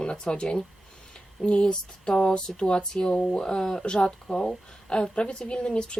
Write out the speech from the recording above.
Na co dzień. Nie jest to sytuacją rzadką. W prawie cywilnym jest